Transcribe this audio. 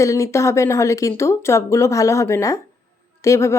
তেলে নিতে হবে, নাহলে কিন্তু চপগুলো ভালো হবে না। তো এভাবে।